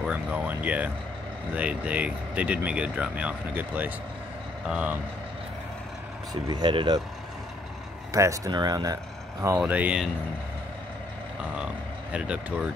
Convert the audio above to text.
Where I'm going, yeah, they did me good, dropped me off in a good place. So we headed up, past and around that Holiday Inn, and headed up towards.